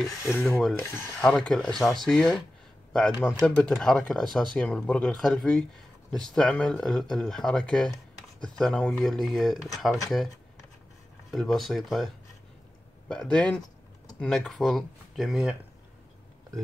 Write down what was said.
اللي هو الحركة الأساسية. بعد ما نثبت الحركة الأساسية من البرغي الخلفي نستعمل الحركة الثانوية اللي هي الحركة البسيطة. بعدين نقفل جميع.